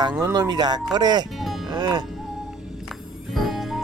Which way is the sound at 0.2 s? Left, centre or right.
Centre.